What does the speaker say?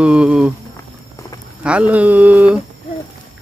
Halo.